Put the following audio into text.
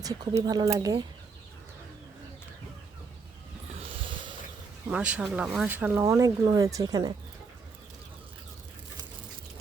খুবই ভালো লাগে। মাশাআল্লাহ মাশাআল্লাহ, অনেকগুলো হয়েছে এখানে।